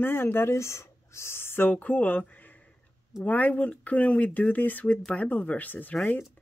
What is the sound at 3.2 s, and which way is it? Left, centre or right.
Speech, left.